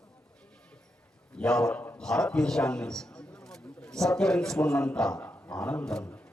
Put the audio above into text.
యావత్ భారతదేశాన్ని సత్కరించుకున్నంత ఆనందం.